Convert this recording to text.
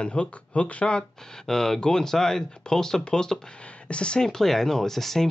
Hook, hook shot, go inside, post up, post up. It's the same play, I know. It's the same.